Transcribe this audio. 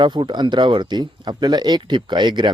फूट अंतरावरती आपल्याला एक ठिपका 1 ग्रॅम.